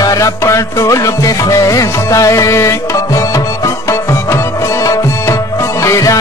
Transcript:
یاره په ټولو کې ښایسته یې. ډېره.